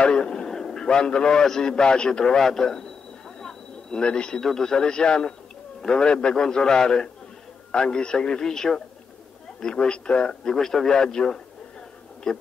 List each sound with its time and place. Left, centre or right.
0.0 s a man's voice: left
3.3 s a sound: centre
4.4 s a man's voice: centre
10.5 s a man's voice: centre